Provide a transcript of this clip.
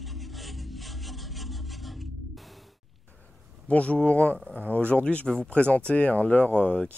Bonjour, aujourd'hui je vais vous présenter un leurre qui